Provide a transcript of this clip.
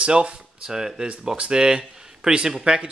Itself. So there's the box there. Pretty simple package.